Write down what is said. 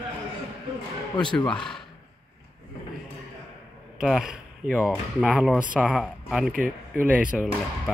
Olisi hyvä. Mutta joo, mä haluan saada ainakin yleisölle.